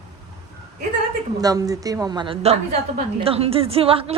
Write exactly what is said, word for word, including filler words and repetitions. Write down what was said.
इथं राहते का मग? दम देते मम्माला दम. आम्ही जातो बंगल्यात. दम देते वाकलं.